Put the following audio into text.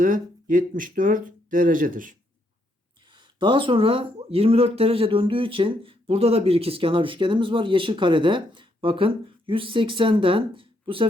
74 derecedir. Daha sonra 24 derece döndüğü için burada da bir ikizkenar üçgenimiz var. Yeşil karede bakın 180'den bu sefer